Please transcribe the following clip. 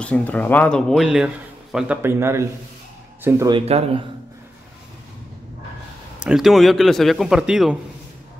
Centro lavado, boiler, falta peinar el centro de carga. El último video que les había compartido.